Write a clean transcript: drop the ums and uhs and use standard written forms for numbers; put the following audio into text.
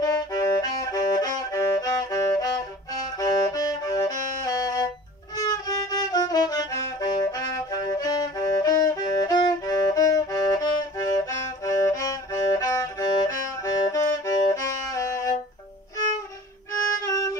(no speech)